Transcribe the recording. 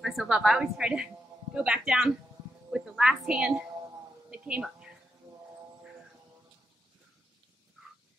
Myself up. I always try to go back down with the last hand that came up.